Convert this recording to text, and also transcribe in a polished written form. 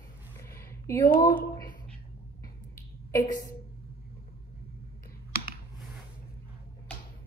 Your